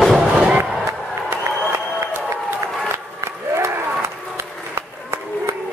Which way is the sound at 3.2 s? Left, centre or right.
Right.